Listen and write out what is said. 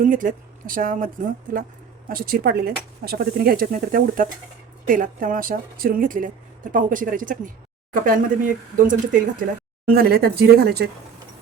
घेतलेत अशा मधनं त्याला असे चीर पाडलेले आहेत. अशा पद्धतीने घ्यायचे नाही तर त्या उडतात तेलात, त्यामुळे अशा चिरून घेतलेल्या आहेत. तर पाहू कशी करायची चटणी. एका पॅनमध्ये मी 1-2 चमचे तेल घातलेलं आहे. झालेलं आहे, त्यात जिरे घालायचे आहेत.